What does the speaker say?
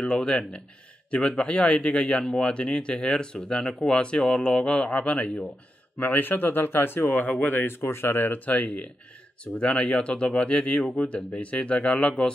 Bilowdeen dibadbaxyo ay dhigayaan muwaadiniinta heer Suudaan, kuwaasi oo looga cabanayo maciishada dalkaasi oo hawada isku shareertay. Suudaan ayaa toddobaadyadii ugu dambeysay dagaalo.